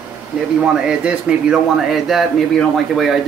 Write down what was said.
Maybe you want to add this, maybe you don't want to add that, maybe you don't like the way I